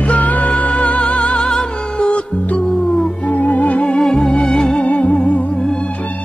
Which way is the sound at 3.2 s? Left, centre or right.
Left.